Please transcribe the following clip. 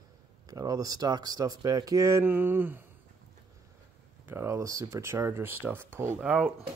Got all the stock stuff back in. Got all the supercharger stuff pulled out.